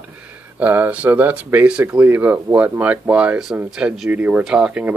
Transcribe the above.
So that's basically what Mike Wise and Ted Judy were talking about.